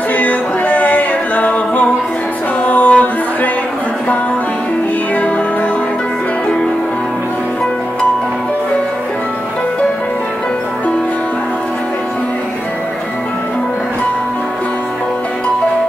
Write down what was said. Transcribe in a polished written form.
To play alone, so the strings upon you.